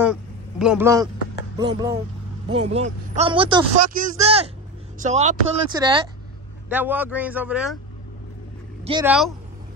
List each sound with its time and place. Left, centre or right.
0.0 s a man's voice: centre
8.8 s speech: centre